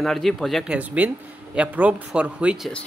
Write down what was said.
Energy project has been approved for which